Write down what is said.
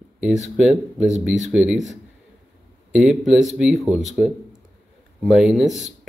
A square plus b square is a plus b whole square minus